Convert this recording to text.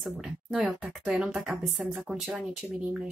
Co bude. No jo, tak to jenom tak, aby jsem zakončila něčím jiným, než